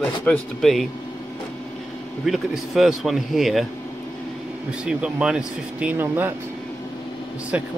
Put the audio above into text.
They're supposed to be. If we look at this first one here, we see we've got minus 15 on that. The second